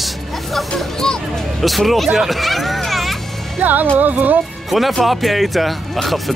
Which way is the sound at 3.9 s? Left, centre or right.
Right.